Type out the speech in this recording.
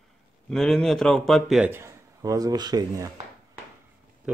Миллиметров по 5 возвышения. То